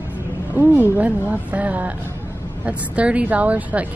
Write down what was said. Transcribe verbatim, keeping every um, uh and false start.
Ooh, I love that. That's thirty dollars for that.